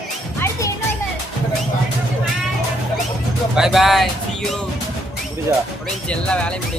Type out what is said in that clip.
Bye bye, see you. முடிஞ்சா? முடிஞ்சு, எல்லா வேலையும் முடிஞ்சு.